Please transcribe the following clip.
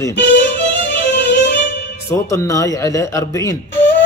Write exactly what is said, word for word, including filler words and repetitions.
صوت الناي على أربعين.